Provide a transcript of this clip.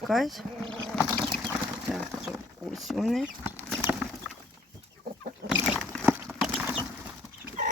Так, ось вони.